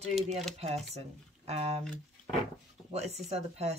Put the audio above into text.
Do the other person. What is this other person?